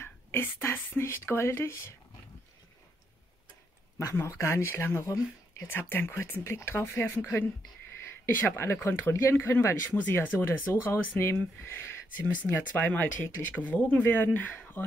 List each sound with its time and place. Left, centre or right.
0.0 s speech: left
4.0 s speech: left
8.0 s a sound: left
8.8 s speech: left
9.8 s speech: left